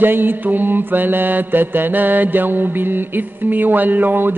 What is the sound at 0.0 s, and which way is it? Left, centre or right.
Mantra, right.